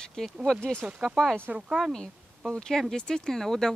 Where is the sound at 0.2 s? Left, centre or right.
Centre.